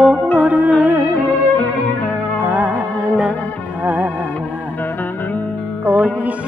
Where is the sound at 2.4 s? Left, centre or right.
Right.